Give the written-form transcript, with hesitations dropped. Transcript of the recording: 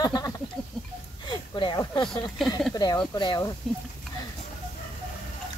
Cô đèo. Cô đèo, cô đèo.